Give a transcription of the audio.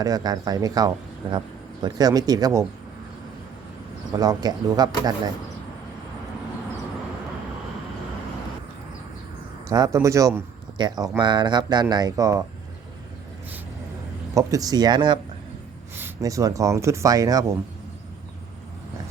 ด้วยอาการไฟไม่เข้านะครับ เปิดเครื่องไม่ติดครับผม มาลองแกะดูครับด้านใน ครับท่านผู้ชมแกะออกมานะครับ ด้านในก็ พบจุดเสียนะครับ ในส่วนของชุดไฟนะครับผม